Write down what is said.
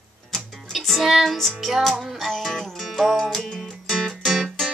You tend to come and go.